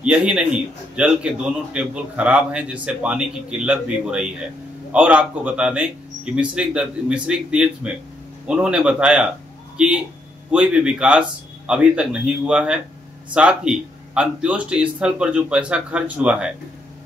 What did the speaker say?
यही नहीं, जल के दोनों ट्यूबवेल खराब हैं, जिससे पानी की किल्लत भी हो रही है। और आपको बता दें कि मिश्रिख तीर्थ में उन्होंने बताया कि कोई भी विकास अभी तक नहीं हुआ है। साथ ही अंत्येष्टि स्थल पर जो पैसा खर्च हुआ है।